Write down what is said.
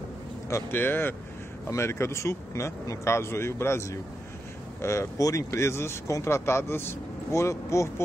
Até América do Sul, né? No caso aí o Brasil, por empresas contratadas por